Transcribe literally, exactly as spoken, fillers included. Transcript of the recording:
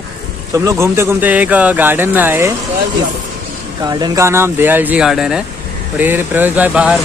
तो हम लोग घूमते घूमते एक गार्डन में आए। इस गार्डन का नाम दयाल जी गार्डन है। और ये प्रवेश भाई बाहर।